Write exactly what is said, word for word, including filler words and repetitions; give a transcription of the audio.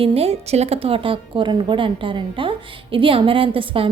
దీన్నే చిలక తోట కూరని కూడా అంటారంట. ఇది అమరాంత స్వామి.